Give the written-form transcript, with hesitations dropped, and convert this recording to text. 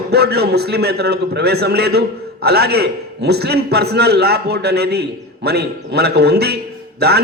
బోర్డులో ముస్లిమేతరులకు ప్రవేశం లేదు. అలాగే ముస్లిం పర్సనల్ లా బోర్డు అనేది మనకు ఉంది. దాని